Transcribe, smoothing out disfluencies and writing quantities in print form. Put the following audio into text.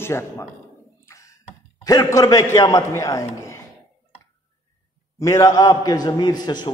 सेहतमंद। फिर कुर्ब क़यामत में आएंगे। मेरा आपके ज़मीर से।